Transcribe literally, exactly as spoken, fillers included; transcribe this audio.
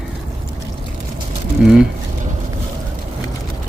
Mm.